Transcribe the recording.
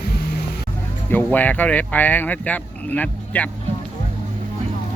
อย่าแหวกเข้าเลยแปลงนะจับนะจับ